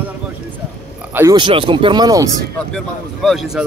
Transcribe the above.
24 ساعة. ايوا شنو عندكم permanence؟ Permanence 24 ساعة.